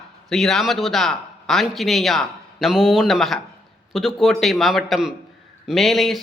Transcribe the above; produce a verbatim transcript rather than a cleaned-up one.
ஸ்ரீராமதூதா ஆஞ்சநேயா நமோ நமக. புதுக்கோட்டை மாவட்டம் மேலை.